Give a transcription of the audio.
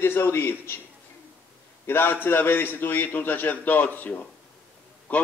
Esaudirci. Grazie di aver istituito un sacerdozio.